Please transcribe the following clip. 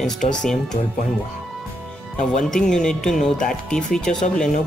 InstallCM 12.1. Now one thing you need to know that key features of Lenovo